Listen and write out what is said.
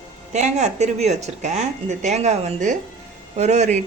தேங்காய் திருவி வச்சுருக்கேன். இந்த தேங்காய் வந்து ஒரு ஒரு